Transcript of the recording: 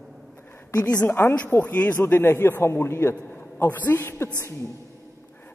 Die diesen Anspruch Jesu, den er hier formuliert, auf sich beziehen.